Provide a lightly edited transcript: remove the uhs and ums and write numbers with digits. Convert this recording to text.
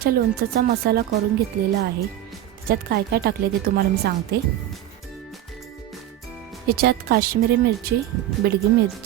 लोणच्याचा मसाला करून घेतलेला आहे. त्याच्यात काय काय टाकले ते तुम्हाला मी सांगते. याच्यात काश्मीरी मिरची, बेडगी मिरची.